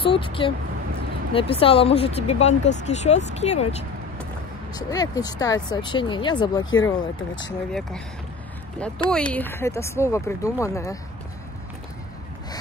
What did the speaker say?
Сутки. Написала, может, тебе банковский счет скинуть? Человек не читает сообщения, я заблокировала этого человека. На то и это слово придуманное.